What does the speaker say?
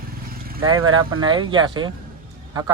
Driver આપણને આવી ગયા છે.